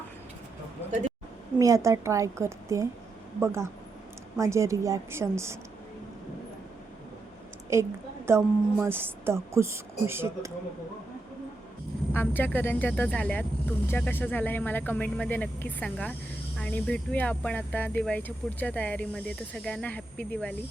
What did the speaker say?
मी आता ट्राय करते, बघा माझे रिॲक्शन्स. एकदम मस्त खुसखुशीत. आमच्या करंज्या तर झाल्यात, तुमच्या कशा झाल्या हे मला कमेंटमध्ये नक्कीच सांगा. आणि भेटूया आपण आता दिवाळीच्या पुढच्या तयारीमध्ये. तर सगळ्यांना हॅप्पी दिवाळी.